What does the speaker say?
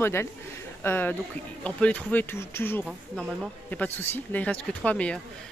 Modèles. Donc on peut les trouver toujours, hein, normalement, il n'y a pas de souci. Là il reste que 3, mais.